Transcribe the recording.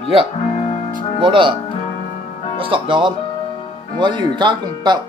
Yeah. What up? What's up, dog? What are you talking about?